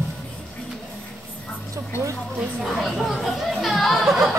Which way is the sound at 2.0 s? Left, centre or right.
Right.